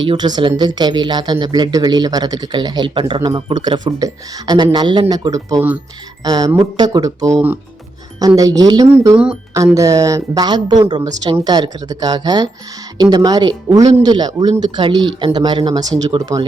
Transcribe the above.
யூட்ரஸ்லேருந்து தேவையில்லாத அந்த பிளட்டு வெளியில் வர்றதுக்கு ஹெல்ப் பண்ணுறோம் நம்ம கொடுக்குற ஃபுட்டு. அது மாதிரி நல்லெண்ணெய் கொடுப்போம், முட்டை கொடுப்போம். அந்த எலும்பும் அந்த பேக் போன் ரொம்ப ஸ்ட்ரென்த்தாக இருக்கிறதுக்காக இந்த மாதிரி உளுந்து களி அந்த மாதிரி நம்ம செஞ்சு கொடுப்போம்.